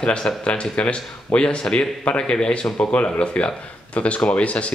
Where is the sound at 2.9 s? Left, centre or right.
Left.